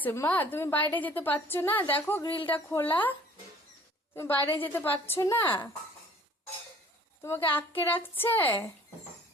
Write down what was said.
মা, তুমি বাইরে যেতে পারছো না, দেখো গ্রিলটা খোলা, তুমি বাইরে যেতে পারছো না, তোমাকে আটকে রাখছে।